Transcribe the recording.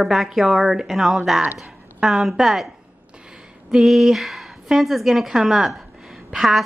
Backyard and all of that. But the fence is going to come up past